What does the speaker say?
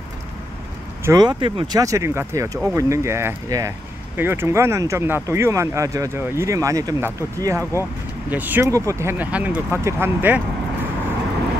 저 앞에 보면 지하철인 것 같아요. 저 오고 있는 게. 예. 요 중간은 좀 놔또 위험한, 일이 많이 좀 놔또 뒤에 하고, 이제 쉬운 것부터 하는 것 같기도 한데.